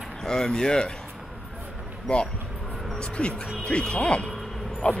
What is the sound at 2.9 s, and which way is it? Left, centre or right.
Speech, left.